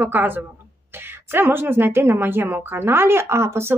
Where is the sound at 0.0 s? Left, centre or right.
Right.